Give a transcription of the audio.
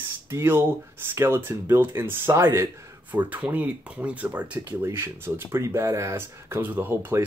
Steel skeleton built inside it for 28 points of articulation. So it's pretty badass. Comes with a whole play.